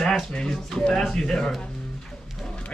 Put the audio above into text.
Fast, man. You're too fast, you hit her.